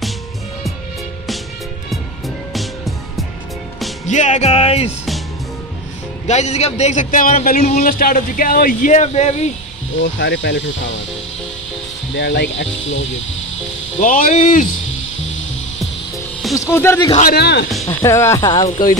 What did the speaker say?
Yeah guys, जैसे कि आप देख सकते हैं हमारा बैलून फूलना स्टार्ट हो चुका है। और ये बेबी, वो सारे पैलेट उठा हुआ थे, they are like explosive. Guys उसको उधर दिखा रहा। आपको।